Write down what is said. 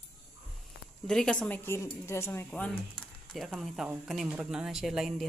Diri ka sa may diri sa may kuan. Di ka mangita og kani murag na siya line di.